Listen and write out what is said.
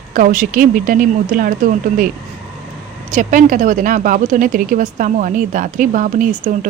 కౌశికి బిడ్డని ముద్దులాడుతూ ఉంటుంది. చెప్పాను కదా వదిన, బాబుతోనే తిరిగి వస్తాము అని దాత్రి బాబుని ఇస్తూ ఉంటుంది.